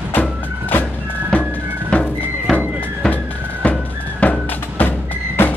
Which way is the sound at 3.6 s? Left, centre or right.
Left.